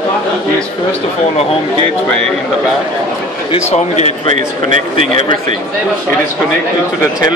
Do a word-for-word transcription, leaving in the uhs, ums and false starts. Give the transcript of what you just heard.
Is first of all a home gateway in the back. This home gateway is connecting everything. It is connected to the